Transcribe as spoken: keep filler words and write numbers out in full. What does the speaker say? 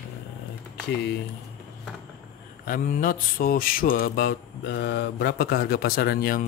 Okay. I'm not so sure about uh, berapakah harga pasaran yang.